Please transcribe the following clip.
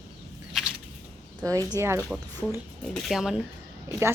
তো এই যে আরও কত ফুল, এদিকে আমার এই গাছ।